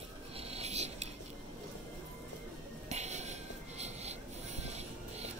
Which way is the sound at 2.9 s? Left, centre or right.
Right.